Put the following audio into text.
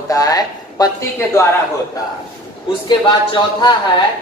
होता है, पत्ती के द्वारा होता है। उसके बाद चौथा है।